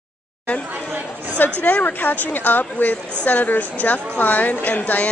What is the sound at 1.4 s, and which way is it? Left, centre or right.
A woman's voice, left.